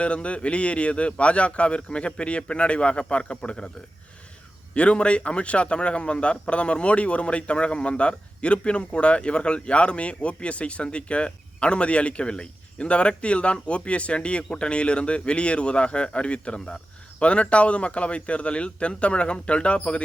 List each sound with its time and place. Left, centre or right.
0.0 s a man's voice: left
4.7 s a man's voice: left